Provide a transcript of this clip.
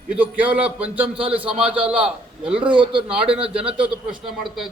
ಇದು ಕೇವಲ ಪಂಚಮಸಾಲಿ ಸಮಾಜ ಅಲ್ಲ, ಎಲ್ಲರೂ ಇವತ್ತು ನಾಡಿನ ಜನತೆ ಇವತ್ತು ಪ್ರಶ್ನೆ ಮಾಡ್ತಾ ಇದ್ದಾರೆ.